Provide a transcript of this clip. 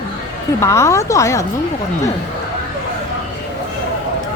그리고 마도 아예 안 넣은 것 같아.